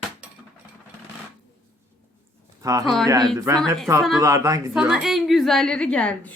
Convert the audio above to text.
Tahin geldi. Ben hep tatlılardan gidiyorum. Sana en güzelleri geldi.